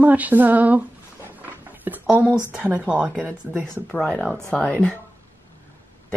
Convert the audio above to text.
Much though. It's almost 10 o'clock and it's this bright outside.